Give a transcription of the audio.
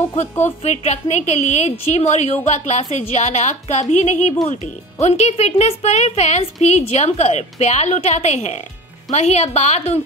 खुद को फिट रखने के लिए जिम और योगा क्लासेस जाना कभी नहीं भूलती। उनकी फिटनेस पर फैंस भी जमकर प्यार लुटाते हैं। वहीं अब बात।